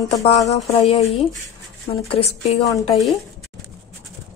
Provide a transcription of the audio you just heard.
అంత బాగా ఫ్రై అయ్యి మనకు క్రిస్పీగా ఉంటాయి.